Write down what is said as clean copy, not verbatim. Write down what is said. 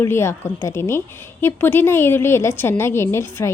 ಈರುಳ್ಳಿ ಹಾಕ್ಕೊತಾ ಇದ್ದೀನಿ. ಈ ಪುದೀನ ಈರುಳ್ಳಿ ಎಲ್ಲ ಚೆನ್ನಾಗಿ ಎಣ್ಣೆಲಿ ಫ್ರೈ.